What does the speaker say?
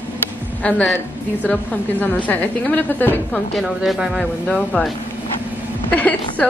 And then these little pumpkins on the side. I think I'm gonna put the big pumpkin over there by my window, but it's so